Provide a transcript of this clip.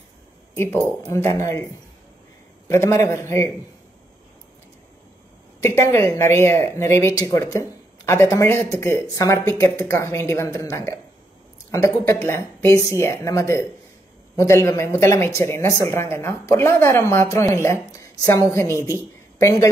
இப்போ முந்தா நாள் பிரதமர் அவர்கள் திட்டங்கள் நிறைய நிறைவேற்றி கொடுத்து அதை தமிழகத்துக்கு சமர்ப்பிக்கிறதுக்காக வேண்டி வந்திருந்தாங்க. அந்த கூட்டத்துல பேசிய நமது முதலமைச்சர் என்ன சொல்றாங்கன்னா, பொருளாதாரம் மாத்திரம் இல்ல, சமூக நீதி, பெண்கள்.